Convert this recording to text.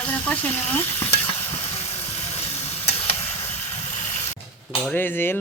কষে নেব। ঘরে যে।